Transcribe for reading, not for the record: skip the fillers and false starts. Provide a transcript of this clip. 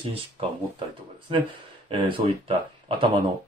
神疾患を持ったりとかですね、そういった頭の